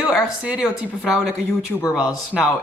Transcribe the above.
Heel erg stereotype vrouwelijke YouTuber was. Nou,